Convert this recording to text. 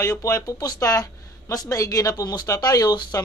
Tayo po ay pupusta, mas maigi na pumusta tayo sa